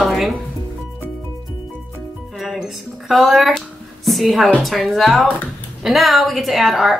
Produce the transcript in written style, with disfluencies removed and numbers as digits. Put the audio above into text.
Coloring. Adding some color. See how it turns out. And now we get to add our